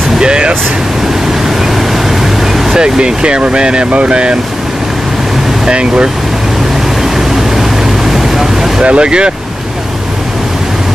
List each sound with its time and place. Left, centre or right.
0.2 s vehicle: right
2.7 s speech: centre
5.7 s speech: right
7.2 s vehicle: centre
8.8 s speech: right